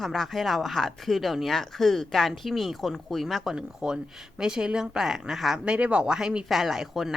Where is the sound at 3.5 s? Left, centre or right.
Centre.